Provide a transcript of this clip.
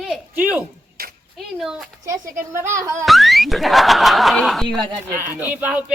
ચિયું? ઈનો 6 સેકન્ડમાં રાહત. ઈ વાત સાચી હતી. ઈ પાછું.